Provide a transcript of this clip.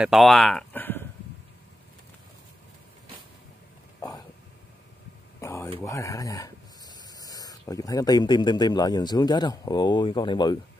Này to à. Rồi quá đã nha. Rồi chúng thấy cái tim lại nhìn sướng chết không? Ôi con này bự.